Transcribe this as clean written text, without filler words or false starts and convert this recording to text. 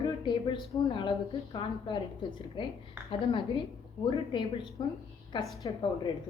1 table spoon அளவுக்கு cornflour எடுத்து வச்சுருக்கிறேன். அதே மாதிரி 1 table spoon custard powder எடுத்து.